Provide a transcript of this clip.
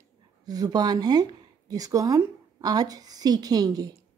ज़ुबान है जिसको हम आज सीखेंगे।